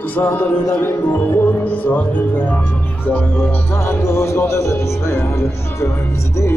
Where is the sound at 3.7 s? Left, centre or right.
Left.